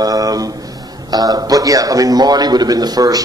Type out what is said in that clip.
But yeah, I mean, Marley would have been the first.